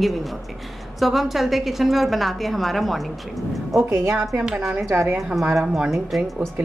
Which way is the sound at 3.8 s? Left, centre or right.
Right.